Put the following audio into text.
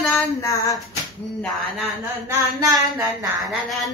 Na na na na na na na na na na.